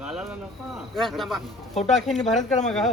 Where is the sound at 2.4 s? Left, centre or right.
Left.